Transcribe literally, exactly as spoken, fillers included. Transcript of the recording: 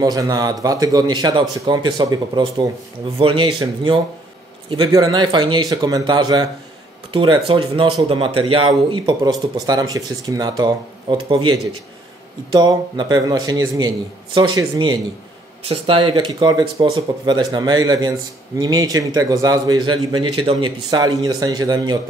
Może na dwa tygodnie siadał przy kompie sobie po prostu w wolniejszym dniu i wybiorę najfajniejsze komentarze, które coś wnoszą do materiału i po prostu postaram się wszystkim na to odpowiedzieć. I to na pewno się nie zmieni. Co się zmieni? Przestaję w jakikolwiek sposób odpowiadać na maile, więc nie miejcie mi tego za złe, jeżeli będziecie do mnie pisali i nie dostaniecie do mnie odpowiedzi.